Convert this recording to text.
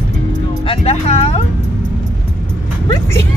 And I have Prissy.